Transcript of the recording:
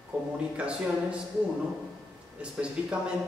Comunicaciones 1, específicamente.